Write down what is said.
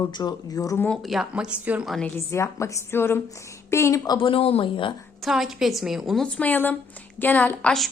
Yorumu yapmak istiyorum, analizi yapmak istiyorum. Beğenip abone olmayı, takip etmeyi unutmayalım. Genel aşk